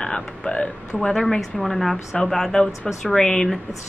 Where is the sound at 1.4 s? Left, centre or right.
Centre.